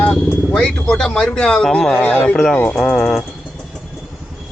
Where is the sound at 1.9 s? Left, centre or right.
Left.